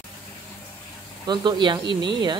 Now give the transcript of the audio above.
Untuk yang ini ya,